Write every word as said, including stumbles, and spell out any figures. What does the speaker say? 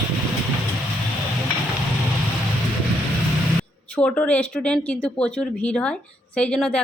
ছোট রেস্টুরেন্ট কিন্তু প্রচুর ভিড় হয়, সেই জন্য।